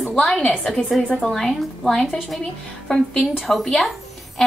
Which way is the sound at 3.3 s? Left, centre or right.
Centre.